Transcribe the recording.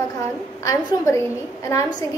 Khan. I'm from Bareilly and I'm singing.